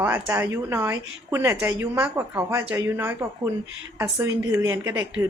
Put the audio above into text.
อาจจะอายุน้อย คุณอาจจะอายุมากกว่าเขาเขาอาจจะอายุน้อยกว่าคุณ อัศวินถือเหรียญกับเด็กถือ